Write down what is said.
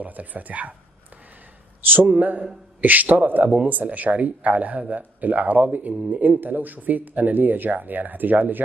الفاتحة. ثم اشترط أبو موسى الأشعري على هذا الأعرابي إن أنت لو شفيت أنا لي جعل، يعني هتجعل لي.